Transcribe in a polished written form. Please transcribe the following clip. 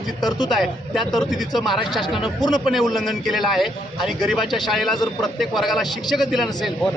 तरतूद आहे, त्या तरतुदीचं महाराष्ट्र शासनानं पूर्णपणे उल्लंघन केलेलं आहे. आणि गरिबाच्या शाळेला जर प्रत्येक वर्गाला शिक्षकच दिला नसेल.